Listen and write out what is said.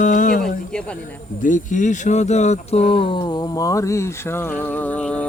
দেখি সদা তোমার।